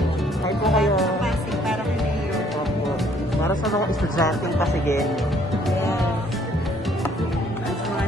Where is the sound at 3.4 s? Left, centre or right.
Centre.